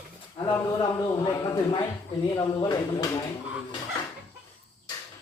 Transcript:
อ่ะลองดูลองดูเหล็กมันถึงไหมทีนี้ลองดูว่าเหล็กมันถึงไหม